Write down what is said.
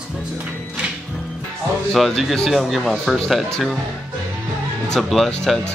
So as you can see, I'm getting my first tattoo. It's a blush tattoo.